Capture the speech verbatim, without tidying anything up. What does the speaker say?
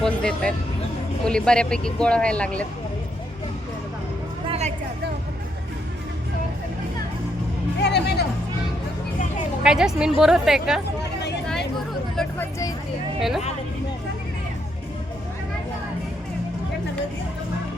Pose देत आहेत. मुली बऱ्यापैकी गोळा व्हायला लागल्यात. काय जास्मिन, बोर होत आहे का? नाही बोर होत, उलट मज्जा येते. है ना?